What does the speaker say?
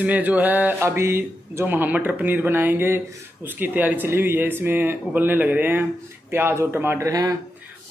इसमें जो है अभी जो हम मटर पनीर बनाएंगे उसकी तैयारी चली हुई है। इसमें उबलने लग रहे हैं, प्याज और टमाटर हैं।